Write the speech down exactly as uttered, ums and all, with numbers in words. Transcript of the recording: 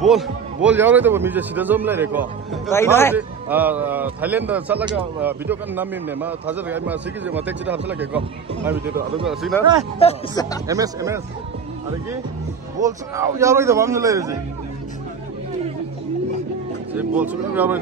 Ball ball ꯌꯥꯎꯔꯣꯏꯗꯕ ꯃꯤꯁꯦ ꯁꯤꯗꯁꯨ ꯑꯃ ꯂꯩꯔꯦꯀꯣ। ꯊꯥꯏꯂꯦꯟꯗ ꯆꯠꯂꯒ ꯚꯤꯗꯤꯑꯣ ꯀꯟꯅ ꯅꯝꯃꯤꯕꯅꯦ ꯃꯥ ꯊꯥꯖꯔꯒ ꯑꯩ ꯃꯥ ꯁꯤꯒꯤꯁꯦ ꯃꯇꯦꯛꯁꯤꯗ ꯍꯥꯞꯆꯤꯜꯂꯛꯀꯦꯀꯣ ꯃꯥꯏ ꯚꯤꯗꯤꯑꯣꯗꯣ। ꯑꯗꯨꯒ ꯁꯤꯅ M S M S ꯑꯗꯒꯤ ꯕꯣꯜ ꯁꯨꯡꯌꯥꯎ ꯌꯥꯎꯔꯣꯏꯗꯕ ꯑꯃꯁꯨ ꯂꯩꯔꯦ ꯁꯤ ꯁꯤ ꯕꯣꯜ ꯁꯨꯡꯌꯥꯎ ꯌꯥꯎꯔꯣꯏ।